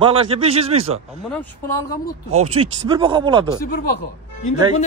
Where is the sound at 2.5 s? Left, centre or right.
Centre.